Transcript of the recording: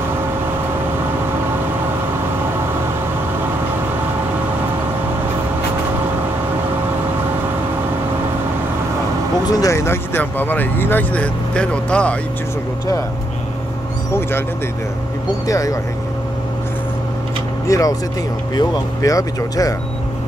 복선장이 낚싯대 한 봐봐라. 이 낚싯대 대 좋다. 입질성 좋지. 고기 잘 된다 이제. 이 복대야 이거 형이. 니라고 세팅이 배합이 좋지.